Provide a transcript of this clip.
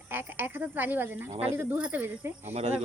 এক হাতে তালি বাজে না, তালি তো দু হাতে বেজেছে। আমার।